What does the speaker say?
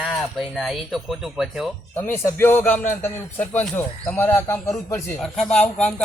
ના ભાઈ ના, એ તો ખોટું પડશે હો. તમે સભ્યો હો ગામના અને તમે ઉપસરપંચ છો, તમારે આ કામ કરવું જ પડશે. હરખાબા, આવું કામ.